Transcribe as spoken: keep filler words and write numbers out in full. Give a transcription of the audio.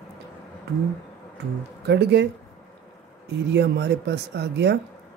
To to cut गए, area हमारे पास आ गया।